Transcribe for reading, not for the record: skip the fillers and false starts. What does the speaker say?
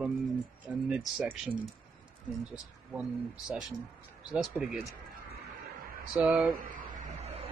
From a midsection in just one session. So that's pretty good. So.